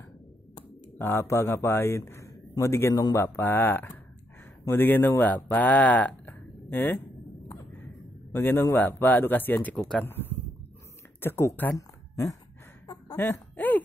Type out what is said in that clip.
Apa ngapain? Mau digendong bapak? Mau digendong bapak? Eh? Mau gendong bapak? Aduh, kasihan cekukan. Cekukan? Hah? Eh?